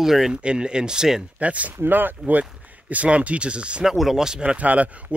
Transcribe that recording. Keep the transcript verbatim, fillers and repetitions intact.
In, in, in sin. That's not what Islam teaches us. It's not what Allah subhanahu wa ta'ala.